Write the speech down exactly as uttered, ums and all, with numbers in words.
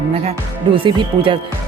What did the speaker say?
นะคะ ดูซิพี่ปูจะ